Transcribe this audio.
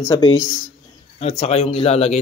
Sa base at saka yung ilalagay.